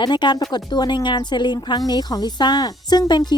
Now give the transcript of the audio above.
และในการปรากฏตัวในงาน Celine ครั้งนี้ของลิซ่าซึ่งเป็นคี